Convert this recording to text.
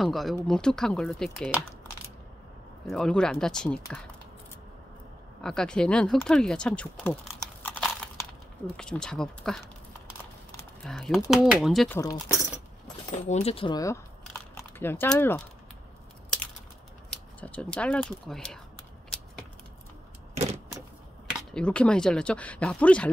거, 요거 뭉툭한 걸로 뗄게요. 얼굴에 안 다치니까. 아까 걔는 흙 털기가 참 좋고. 이렇게 좀 잡아볼까? 야, 요거 언제 털어? 요거 언제 털어요? 그냥 잘라. 자, 좀 잘라줄 거예요. 이렇게 많이 잘랐죠? 야, 뿌리 잘.